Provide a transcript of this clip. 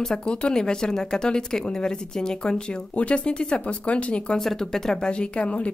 Sa kultúrny večer na Katolíckej univerzite nekončil. Účastníci sa po skončení koncertu Petra Bažíka mohli